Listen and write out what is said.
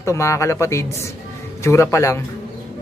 Ito mga kalapatids, tsura pa lang.